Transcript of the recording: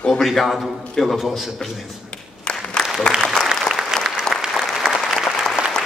Obrigado pela vossa presença.